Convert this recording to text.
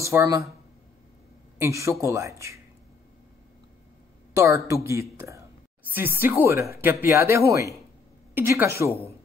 Transforma em chocolate. Tortuguita. Se segura, que a piada é ruim. E de cachorro?